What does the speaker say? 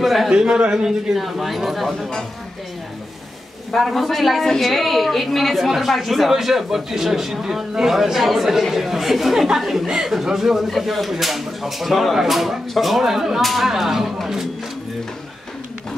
त्यहीमा राख्नुहुन्छ कि? 12 बज्नै लागिसक्यो है, 8 मिनट्स मात्र बाँकी छ। बत्ती सिद्धि।